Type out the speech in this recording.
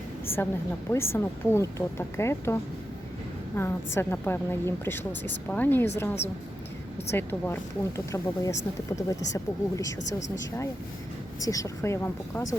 Все в них написано, punto таке-то. Це, напевно, їм прийшло з Іспанії зразу. Цей товар punto треба вияснити, подивитися по гуглі, що це означає. Ці шарфи я вам показувала.